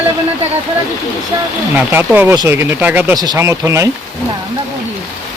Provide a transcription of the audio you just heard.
না, টাকা ছাড়া কি চিকিৎসা হবে? না, তা তো অবশ্যই, কিন্তু টাকা তো সে সামর্থ্য নাই। না, আমরা গরিব।